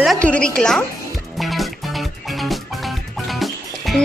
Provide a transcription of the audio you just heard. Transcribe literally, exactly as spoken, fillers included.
நல்லா துருவிக்கலாம்.